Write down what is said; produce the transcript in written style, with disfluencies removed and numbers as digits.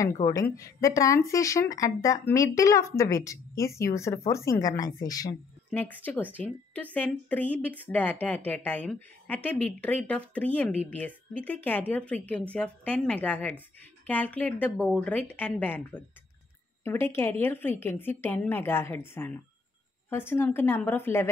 Encoding, the transition at the middle of the bit is used for synchronization. Next question, to send 3 bits data at a time at a bit rate of 3 Mbps with a carrier frequency of 10 MHz, calculate the baud rate and bandwidth. ഇവിടെ carrier frequency 10 megahertz ആണ്. First നമുക്ക് number of level